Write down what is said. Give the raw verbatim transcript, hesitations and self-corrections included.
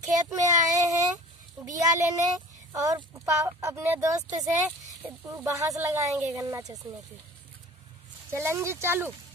खेत में आए हैं बिया लेने और अपने दोस्त से बहस लगाएंगे गन्ना चूसने की। चैलेंज चालू।